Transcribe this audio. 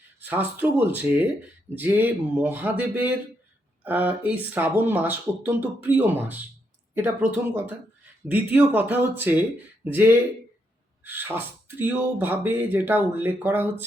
শাস্ত্র বলছে যে মহাদেবের এই শ্রাবণ মাস অত্যন্ত প্রিয় মাস, এটা প্রথম কথা। দ্বিতীয় কথা হচ্ছে যে শাস্ত্রীয়ভাবে যেটা উল্লেখ করা হচ্ছে।